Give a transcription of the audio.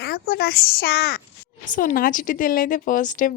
నాకు రష. సో నా చిట్టి తల్లి అయితే ఫస్ట్.